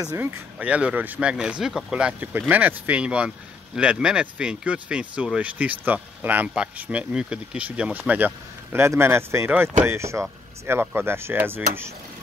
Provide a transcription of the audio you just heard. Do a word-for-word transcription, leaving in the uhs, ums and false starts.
Nézzünk, vagy előről is megnézzük, akkor látjuk, hogy menetfény van, el é dé menetfény, kötfényszóró és tiszta lámpák is működik is. Ugye most megy a el é dé menetfény rajta, és az elakadás jelző is.